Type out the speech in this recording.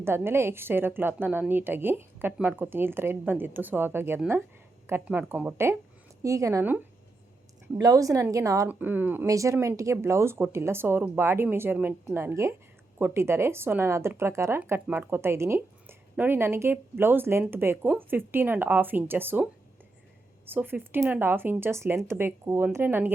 ಅದಾದಮೇಲೆ ಎಕ್ಸ್ಟ್ರಾ ಇರೋ ಕ್ಲಾತ್ನ ನಾನು ನೀಟಾಗಿ ಕಟ್ ಮಾಡ್ಕೊತೀನಿ. ಇಲ್ಲಿ ಥ್ರೆಡ್ ಬಂದಿತ್ತು, ಸೊ ಹಾಗಾಗಿ ಅದನ್ನ ಕಟ್ ಮಾಡ್ಕೊಂಬಿಟ್ಟೆ. ಈಗ ನಾನು ಬ್ಲೌಸ್ ನನಗೆ ಮೆಜರ್ಮೆಂಟಿಗೆ ಬ್ಲೌಸ್ ಕೊಟ್ಟಿಲ್ಲ. ಸೊ ಅವರು ಬಾಡಿ ಮೆಜರ್ಮೆಂಟ್ ನನಗೆ ಕೊಟ್ಟಿದ್ದಾರೆ. ಸೊ ನಾನು ಅದ್ರ ಪ್ರಕಾರ ಕಟ್ ಮಾಡ್ಕೋತಾ ಇದ್ದೀನಿ. ನೋಡಿ, ನನಗೆ ಬ್ಲೌಸ್ ಲೆಂತ್ ಬೇಕು 15.5 inches. So 15.5 inches length ಬೇಕು ಅಂದರೆ ನನಗೆ.